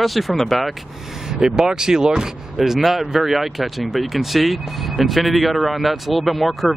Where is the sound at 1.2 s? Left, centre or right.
Centre.